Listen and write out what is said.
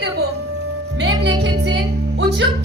Bu. Memleketin uçup